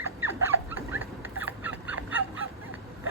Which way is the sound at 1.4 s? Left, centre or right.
Centre.